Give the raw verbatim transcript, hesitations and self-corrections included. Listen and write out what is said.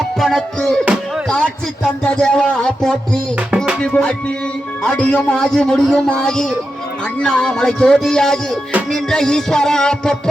அப்பனுக்கு காட்சி தந்த தேவா போற்றி. போற்றி போற்றி. அடியுமாகி முடியுமாகி அண்ணாமலை ஜோதியாகி நின்ற ஈஸ்வரா.